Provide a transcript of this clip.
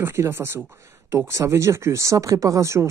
Burkina Faso. Donc ça veut dire que sa préparation